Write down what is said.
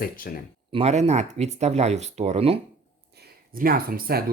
Насиченим. Маринад відставляю в сторону. З м'ясом все.